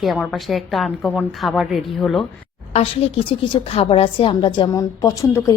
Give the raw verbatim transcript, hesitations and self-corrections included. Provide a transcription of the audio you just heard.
আমার পাশে একটা আনকমন খাবার রেডি হলো। আসলে কিছু কিছু খাবার আছে আমরা যেমন পছন্দ করি।